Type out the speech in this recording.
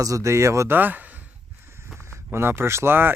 Де є вода, вона прийшла.